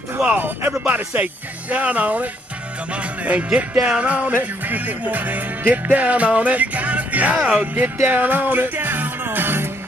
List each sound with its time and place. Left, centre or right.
0.4 s music: right